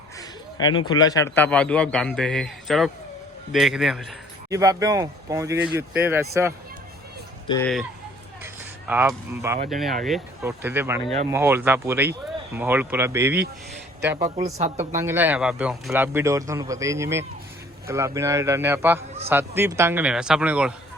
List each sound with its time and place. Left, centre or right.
0.2 s a man's voice: centre
7.4 s speech: centre
8.9 s a man's voice: centre
14.3 s a woman's voice: centre
14.8 s a man's voice: centre